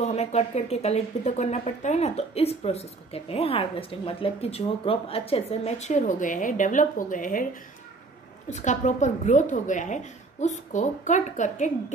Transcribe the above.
तो हमें कट करके कलेक्ट भी तो करना पड़ता है ना, तो इस प्रोसेस को कहते हैं हार्वेस्टिंग। मतलब कि जो क्रॉप अच्छे से मैच्योर हो गया है, डेवलप हो गया है, उसका प्रॉपर ग्रोथ हो गया है, उसको कट करके